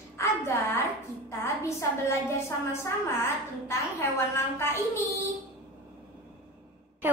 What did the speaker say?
Agar kita bisa belajar sama-sama tentang hewan langka ini.